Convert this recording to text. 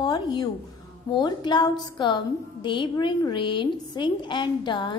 You. More clouds come, they bring rain, sing and dance.